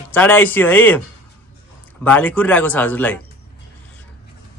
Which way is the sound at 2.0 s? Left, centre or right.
Centre.